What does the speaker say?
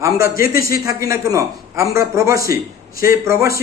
আমরা যে দেশেই থাকি না কেন, আমরা প্রবাসী। সেই প্রবাসী।